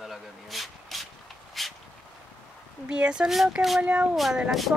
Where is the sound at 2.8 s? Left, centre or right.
Centre.